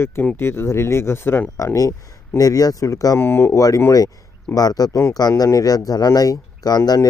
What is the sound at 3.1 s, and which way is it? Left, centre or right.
Speech, left.